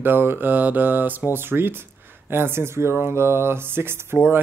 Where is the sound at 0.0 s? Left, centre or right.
Right.